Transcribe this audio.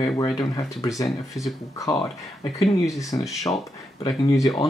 Where I don't have to present a physical card. I couldn't use this in a shop, but I can use it